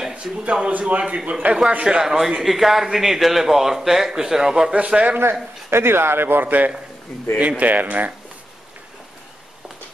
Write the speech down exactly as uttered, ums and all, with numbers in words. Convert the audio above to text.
Si buttavano giù anche qualcuno. E qua c'erano i, i cardini delle porte, queste erano porte esterne, e di là le porte interne. interne.